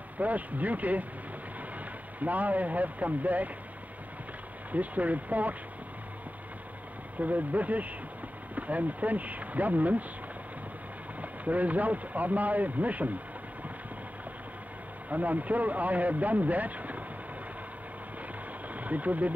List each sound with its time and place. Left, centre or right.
0.2 s speech: right
2.1 s speech: right
4.7 s speech: right
7.2 s speech: right
11.1 s speech: right
15.0 s speech: right
18.7 s speech: right